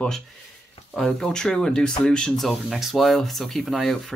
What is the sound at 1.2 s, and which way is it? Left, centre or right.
Speech, centre.